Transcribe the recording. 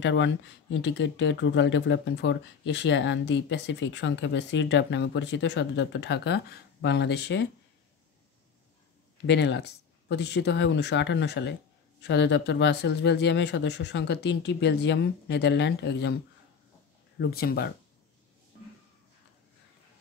On Integrated Rural Development for Asia and the Pacific, সংক্ষেপে CIRDAP নামে পরিচিত। সদর দপ্তর ঢাকা, বাংলাদেশে। বেনেলাক্স প্রতিষ্ঠিত হয় 1958 সালে। সদর দপ্তর ব্রাসেলস, বেলজিয়ামে। সদস্য সংখ্যা 3টি, বেলজিয়াম, নেদারল্যান্ড, একজন লুক্সেমবার্গ।